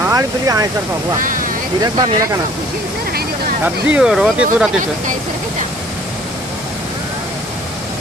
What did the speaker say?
नाल पिली आए सर का हुआ फिर एक बार नहीं लगाना अभी रोती सूरत से।